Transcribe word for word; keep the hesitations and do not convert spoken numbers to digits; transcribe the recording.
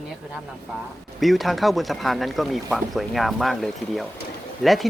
นี่คือถ้ำนางฟ้า วิวทางเข้าบนสะพานนั้นก็มีความสวยงามมากเลยทีเดียว และที่